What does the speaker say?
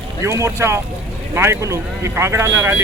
యువమోర్చా నాయకులు ఈ కాగడాల ర్యాలీ.